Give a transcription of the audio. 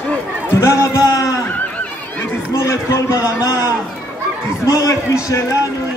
תודה רבה לתזמורת קול ברמה, תזמורת משלנו.